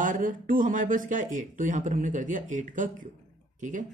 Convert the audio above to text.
R2 हमारे पास क्या है 8, तो यहाँ पर हमने कर दिया 8 का क्यूब, ठीक है।